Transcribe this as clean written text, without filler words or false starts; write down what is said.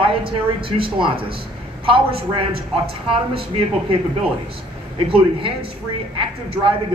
Proprietary to Stellantis, powers Ram's autonomous vehicle capabilities, including hands-free active driving.